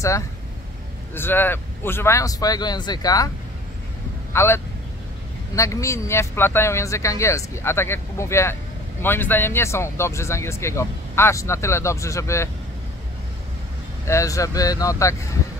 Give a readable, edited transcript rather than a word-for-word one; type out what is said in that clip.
Że używają swojego języka, ale nagminnie wplatają język angielski. A tak jak mówię, moim zdaniem nie są dobrzy z angielskiego. Aż na tyle dobrzy, żeby no tak.